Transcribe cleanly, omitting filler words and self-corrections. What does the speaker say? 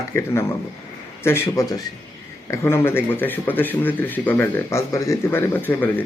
কেটে নামাবো, 485। এখন আমরা দেখবো 485-র মধ্যে 30 কয়বার যায়? 5 বারে যেতে পারে বা 6 বারে যেতে।